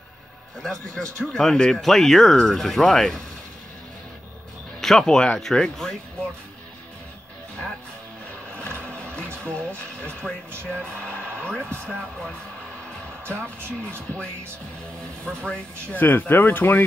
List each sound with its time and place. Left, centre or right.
0.6 s a man's voice: centre
4.7 s a man's voice: centre
8.5 s music: centre
9.4 s a man's voice: centre
15.2 s a man's voice: centre
15.9 s speech: left